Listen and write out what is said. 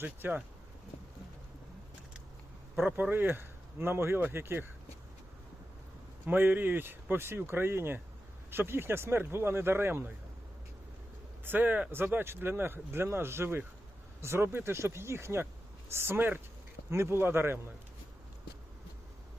Життя, прапори на могилах яких майоріють по всій Україні, щоб їхня смерть була недаремною. Це задача для нас живих. Зробити, щоб їхня смерть не була даремною.